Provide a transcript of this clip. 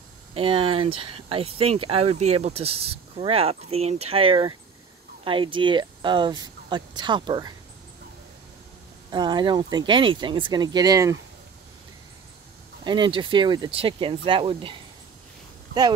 And I think I would be able to scrap the entire idea of a topper. I don't think anything is going to get in and interfere with the chickens. That would